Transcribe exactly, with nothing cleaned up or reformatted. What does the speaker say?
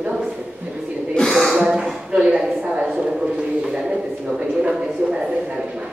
once. Es decir, el expediente igual no legalizaba las obras construidas ilegalmente, sino pedía una ampliación para tres naves más.